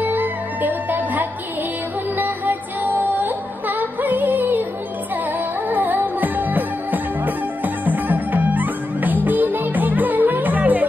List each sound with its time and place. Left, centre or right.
0.0 s music: right
5.7 s music: right